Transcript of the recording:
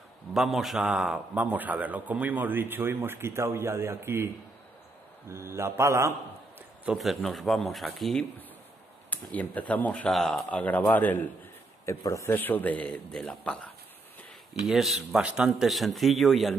Vamos a verlo. Como hemos dicho, hemos quitado ya de aquí la pala. Entonces nos vamos aquí y empezamos a grabar el proceso de la pala. Y es bastante sencillo y al